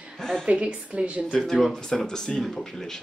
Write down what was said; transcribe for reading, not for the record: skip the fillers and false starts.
A big exclusion. 51% of the seen population.